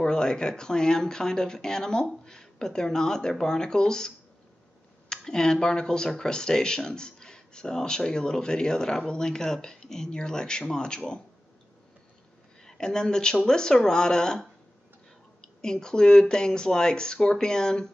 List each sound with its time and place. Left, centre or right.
0.0 s speech: centre
5.1 s speech: centre
12.6 s a woman's voice: centre